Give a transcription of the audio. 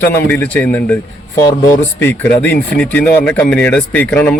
നമ്മുടെ ഇതിൽ ചെയ്യുന്നുണ്ട്. 4 ഡോർ സ്പീക്കർ, അത് ഇൻഫിനിറ്റി എന്ന് പറഞ്ഞ കമ്പനിയുടെ സ്പീക്കറാണ് നമ്മൾ.